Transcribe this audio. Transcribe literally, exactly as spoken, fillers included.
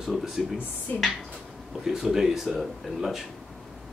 So the sibling? Same. Okay, so there is a enlarged.